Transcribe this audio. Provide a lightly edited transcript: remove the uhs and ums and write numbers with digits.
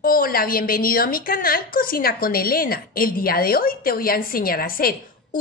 Hola, bienvenido a mi canal Cocina con Elena. El día de hoy te voy a enseñar a hacer